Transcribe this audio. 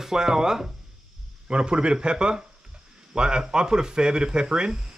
Flour, I'm going to put a bit of pepper. I put a fair bit of pepper in.